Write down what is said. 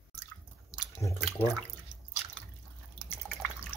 Ecco qua.